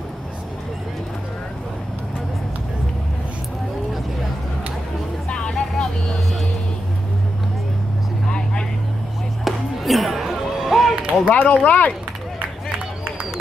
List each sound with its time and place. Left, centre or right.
5.3 s vehicle: left
9.4 s music: centre
11.2 s speech: left